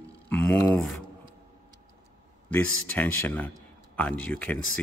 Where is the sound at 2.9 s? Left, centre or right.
Centre.